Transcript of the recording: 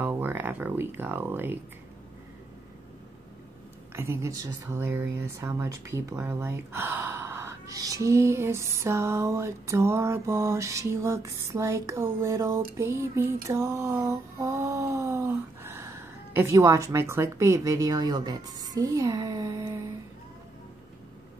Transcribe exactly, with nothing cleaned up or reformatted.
Wherever we go. Like, I think it's just hilarious how much people are like, oh, she is so adorable. She looks like a little baby doll. Oh. If you watch my clickbait video, you'll get to see her.